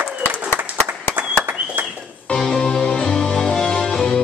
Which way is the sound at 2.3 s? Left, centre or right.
Centre.